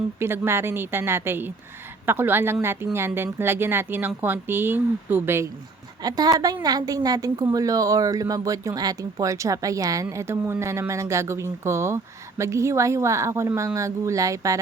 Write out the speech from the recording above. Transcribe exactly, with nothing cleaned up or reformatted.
Pinagmarinate natin. Pakuluan lang natin yan, then lagyan natin ng konting tubig. At habang inaantay natin kumulo or lumambot yung ating pork chop, ayan, ito muna naman ang gagawin ko. Maghihiwa-hiwa ako ng mga gulay para